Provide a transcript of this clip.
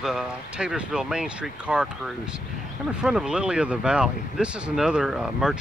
The Taylorsville Main Street Car Cruise. I'm in front of Lily of the Valley. This is another